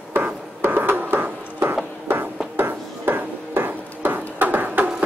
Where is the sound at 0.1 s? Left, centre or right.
Right.